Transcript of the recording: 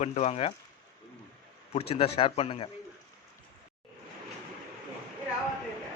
பண்ணிட்டு வாங்க. பிடிச்சிருந்தா ஷேர் பண்ணுங்கள்.